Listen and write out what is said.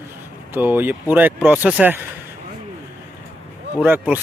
तो ये पूरा एक प्रोसेस है, पूरा एक।